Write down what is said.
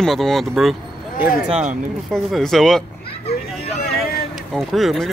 Mother want the brew. Every time, nigga. What the fuck is that? You said what? On crib, nigga.